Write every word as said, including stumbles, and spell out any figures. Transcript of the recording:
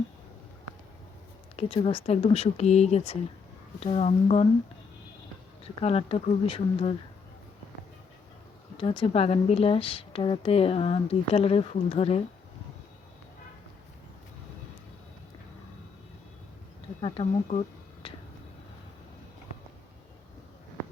কিছু গাছ তো একদম শুকিয়েই গেছে। এটা রঙ্গন, কালারটা খুবই সুন্দর। এটা হচ্ছে বাগান বিলাস, এটাতে দুই কালারের ফুল ধরে। এটা কাটা মুকুট।